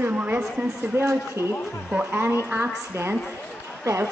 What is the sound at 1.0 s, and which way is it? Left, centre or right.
A woman's voice, right.